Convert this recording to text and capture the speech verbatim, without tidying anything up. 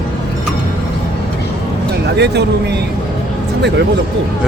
일단 라디에이터 룸이 상당히 넓어졌고.